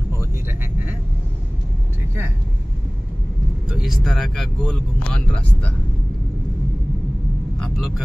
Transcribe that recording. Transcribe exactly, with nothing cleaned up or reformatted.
हो ही रहे हैं, ठीक है। तो इस तरह का गोल घुमान रास्ता आप लोग।